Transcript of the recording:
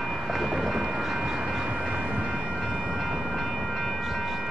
(no speech)